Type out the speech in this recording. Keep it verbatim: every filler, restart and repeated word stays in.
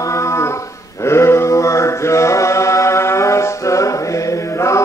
Who were just ahead.